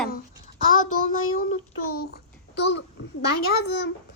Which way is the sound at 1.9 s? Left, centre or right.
Left.